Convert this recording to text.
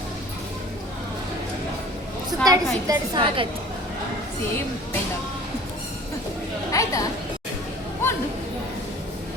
ಸುತ್ತಾಡಿ ಸುತ್ತಾಡಿ ಸಾಕಾಯ್ತು. ಸೇಮ್ ಡೈಲಾಗ್ ಆಯ್ತಾ? ಉಂಟು.